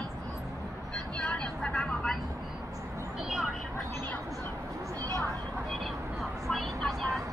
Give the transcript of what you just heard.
香蕉2块8毛8一斤，蜜柚10块钱两个，蜜柚10块钱两个，欢迎大家。